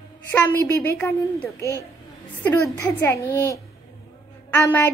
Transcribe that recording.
স্বামী বিবেকানন্দকে শ্রদ্ধা জানিয়ে আমার।